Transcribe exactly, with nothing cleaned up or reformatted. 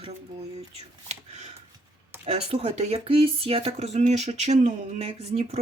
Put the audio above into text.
Грабують. Е, Слухайте, якийсь, я так розумію, що чиновник з Дніпро.